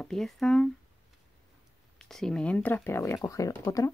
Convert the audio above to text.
Pieza. Si me entra, espera, voy a coger otra.